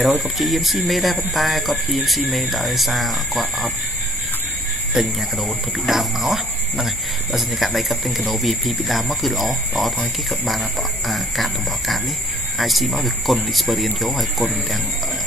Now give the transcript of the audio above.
ក៏ព្យាយាមស៊ីមេដែរប៉ុន្តែគាត់ព្យាយាមស៊ីមេដោយសារគាត់អត់ទិញអាកាដូទៅពីដើមមកហ្នឹងហើយបើសិនជាកាក់ដៃគាត់ទិញកាដូ VIP ពីដើមមកគឺល្អល្អថងគេគាត់បានអាកាតរបស់កាតនេះអាចស៊ីមកវាគុណ experience យកហើយគុណទាំង។